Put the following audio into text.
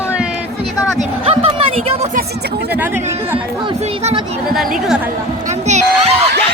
순위 떨어짐. 한 번만 이겨보자 진짜. 근데 나는 리그가 달라. 서울 순위 떨어짐. 근데 난 리그가 달라. 안 돼.